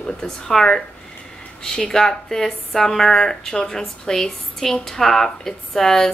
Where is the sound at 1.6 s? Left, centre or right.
Centre.